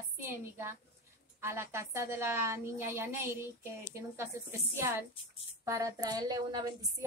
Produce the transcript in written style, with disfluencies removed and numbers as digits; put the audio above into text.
Ciénaga, a la casa de la niña Yaneiri, que tiene un caso especial, para traerle una bendición.